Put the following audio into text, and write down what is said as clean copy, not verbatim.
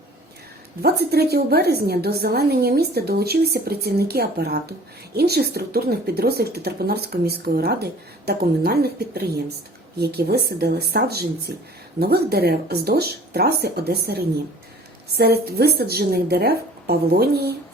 23 березня до озеленення міста долучилися працівники апарату, інших структурних підрозділів Татарбунарської міської ради та комунальних підприємств, які висадили саджанці нових дерев вздовж траси Одеса-Рені. Серед висаджених дерев павлонії,